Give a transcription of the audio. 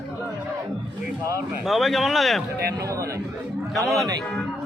বাবা ভাই, কেমন লাগে? কেমন লাগে?